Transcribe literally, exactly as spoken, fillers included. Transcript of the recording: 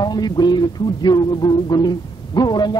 Mi gul tu dio bu gun go.